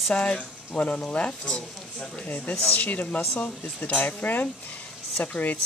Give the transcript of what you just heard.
Side, one on the left. Okay, this sheet of muscle is the diaphragm, separates.